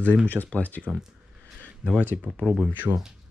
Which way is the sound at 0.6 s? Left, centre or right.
Left.